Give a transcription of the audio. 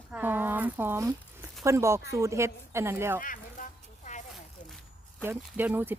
หอมหอมเพิ่นบอกสูตรเฮ็ดอันนั้นแล้ว เดี๋ยวหนูสิ